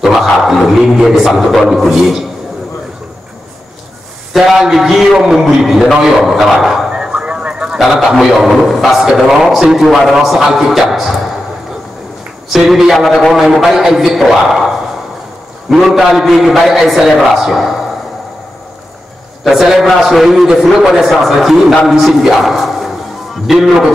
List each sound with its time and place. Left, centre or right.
0.0 s a man's voice: centre
4.3 s a man's voice: centre
6.9 s a sound: centre
7.9 s a man's voice: centre
12.5 s a man's voice: centre
15.7 s a man's voice: centre
19.4 s a man's voice: centre